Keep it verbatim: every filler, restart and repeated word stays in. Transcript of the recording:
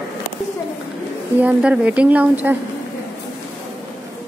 ये अंदर waiting lounge है।